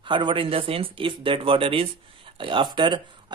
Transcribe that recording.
Hard water in the sense if that water is after